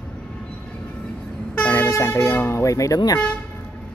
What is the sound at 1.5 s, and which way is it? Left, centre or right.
Speech, left.